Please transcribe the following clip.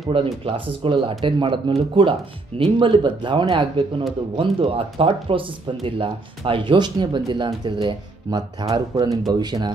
ಕೂಡ ನೀವು ಕ್ಲಾಸಸ್ಗಳೆಲ್ಲ ಅಟೆಂಡ್ ಮಾಡಿದ್ಮೇಲೂ ಕೂಡ ನಿಮ್ಮಲ್ಲಿ ಬದಲಾವಣೆ ಆಗಬೇಕು ಅನ್ನೋದು ಒಂದು ಆ ಥಾಟ್ ಪ್ರೋಸೆಸ್ ಬಂದಿಲ್ಲ, ಆ ಯೋಚನೆ ಬಂದಿಲ್ಲ ಅಂತೇಳಿದ್ರೆ ಮತ್ತಾರು ಕೂಡ ನಿಮ್ಮ ಭವಿಷ್ಯನ.